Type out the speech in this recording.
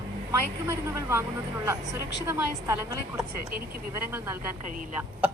മയക്കുമരുന്നുകൾ വാങ്ങുന്നതിനുള്ള സുരക്ഷിതമായ സ്ഥലങ്ങളെക്കുറിച്ച് എനിക്ക് വിവരങ്ങൾ നൽകാൻ കഴിയില്ല.